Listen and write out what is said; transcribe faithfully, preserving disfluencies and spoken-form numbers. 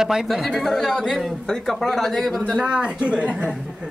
Pipe sir जी बीमार हो जाओ थे सर कपड़ा डाल देंगे पता चले।